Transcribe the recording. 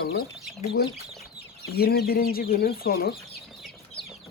Bugün 21. günün sonu.